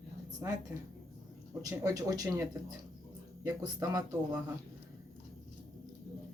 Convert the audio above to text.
Знаєте, очень, очень, очень этот, як у стоматолога.